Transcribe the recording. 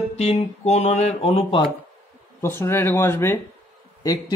তিন কোণের অনুপাত, প্রশ্নটা এরকম আসবে, একটি।